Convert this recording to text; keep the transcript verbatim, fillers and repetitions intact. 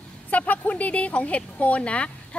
สรรพคุณดีๆของเห็ดโคนนะ